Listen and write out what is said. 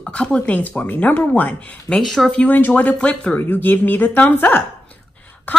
A couple of things for me. Number one, make sure if you enjoy the flip through, you give me the thumbs up.